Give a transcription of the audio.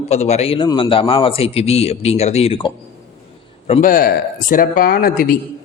வரையிலும் அந்த அமாவாசை திதி அப்படிங்கிறது இருக்கும். ரொம்ப சிறப்பான திதி.